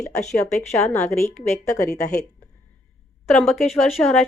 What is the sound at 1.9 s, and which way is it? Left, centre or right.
Speech, left.